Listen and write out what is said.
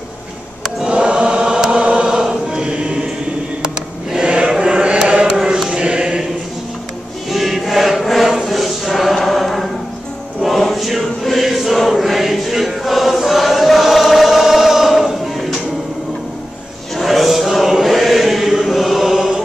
Love me, never ever change. Keep that breathless charm. Won't you please arrange it? 'Cause I love you just the way you look.